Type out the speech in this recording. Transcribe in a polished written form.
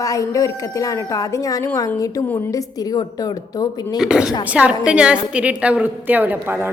അതിന്റെ ഒരുക്കത്തിലാണ് കേട്ടോ. ആദ്യം ഞാൻ വാങ്ങിയിട്ട് മുണ്ട് ഇസ്തിരി കൊട്ട് കൊടുത്തു. പിന്നെ ഷർട്ട് ഞാൻ ഇസ്തിരി ഇട്ടാൽ വൃത്തിയാവില്ല. അപ്പോൾ.